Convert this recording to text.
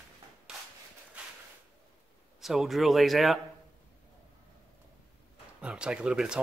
So we'll drill these out. That'll take a little bit of time.